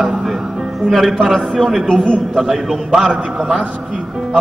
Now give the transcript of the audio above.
Una riparazione dovuta dai lombardi comaschi a